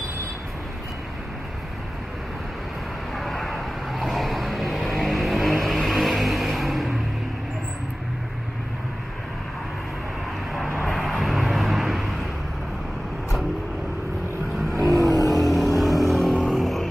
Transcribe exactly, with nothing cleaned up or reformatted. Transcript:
(no speech)